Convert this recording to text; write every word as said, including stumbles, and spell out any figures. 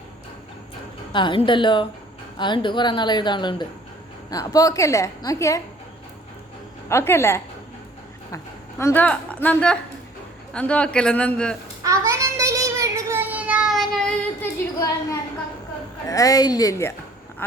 ആ, ഉണ്ടല്ലോ. ആ, ഉണ്ട്, കുറേ നാളെ എഴുതാനുള്ളുണ്ട്. ആ, അപ്പോൾ ഓക്കെ അല്ലേ? നോക്കിയേ, ഓക്കെ അല്ലേ? ആ, നന്ദ, നന്ദ, നന്ദ, ഓക്കെ അല്ലേ നന്ദ? അവൻ എന്തായാലും ഈ വീട്ടിൽ അവനെ തെറ്റിയെടുക്കുക. ഏ, ഇല്ല ഇല്ല.